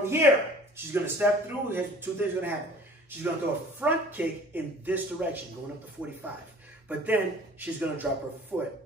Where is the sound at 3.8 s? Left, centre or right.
Centre.